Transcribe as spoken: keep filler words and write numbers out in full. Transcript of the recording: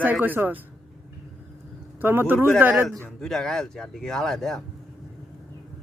সাই কইছস তোর মতো রোজ দাঁড়ে। দুইটা গায়ে আলছি, আর দিকে হালাই দেয়া।